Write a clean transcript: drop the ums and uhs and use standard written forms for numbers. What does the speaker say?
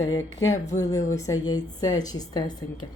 Яке вилилося яйце чистесеньке.